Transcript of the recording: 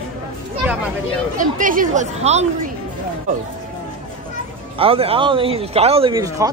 You got my video. Them fishes was hungry. Oh. I don't think he just caught.